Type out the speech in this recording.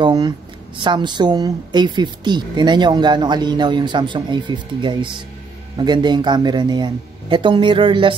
Yung Samsung A50. Tingnan nyo kung gaano kalinaw yung Samsung A50, guys. Maganda yung camera na yan. Itong mirrorless.